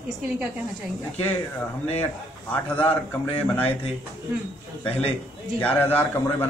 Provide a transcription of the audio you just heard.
इसके लिए क्या कहना चाहेंगे? देखिए, हमने 8,000 कमरे बनाए थे पहले, 11,000 कमरे।